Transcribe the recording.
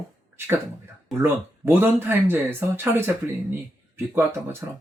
시켰던 겁니다. 물론 모던 타임즈에서 찰리 채플린이 비꼬았던 것처럼.